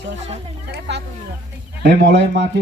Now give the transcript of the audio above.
এই মলয়ের মাকে।